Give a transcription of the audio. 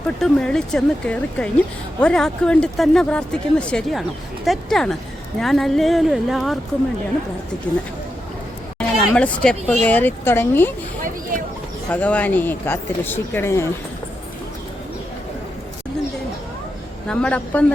പ്പെട്ട് മേളിൽ ചെന്ന് കയറിക്കഴിഞ്ഞ് ഒരാൾക്ക് വേണ്ടി തന്നെ പ്രാർത്ഥിക്കുന്നത് ശരിയാണോ? തെറ്റാണ്. ഞാൻ അല്ലേലും എല്ലാവർക്കും വേണ്ടിയാണ് പ്രാർത്ഥിക്കുന്നത്. നമ്മൾ സ്റ്റെപ്പ് കയറി തുടങ്ങി. ഭഗവാനെ കാത്ത് രക്ഷിക്കണേ. നമ്മുടെ ഒപ്പം.